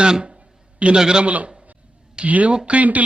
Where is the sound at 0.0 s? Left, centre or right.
Right.